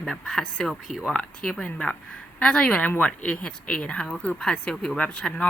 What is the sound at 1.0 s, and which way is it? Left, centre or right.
Speech, centre.